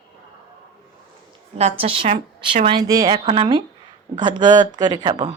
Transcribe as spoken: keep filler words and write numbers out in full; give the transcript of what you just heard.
লাচ্চা সেমাই দিয়ে এখন আমি ঘটঘট করে খাবো।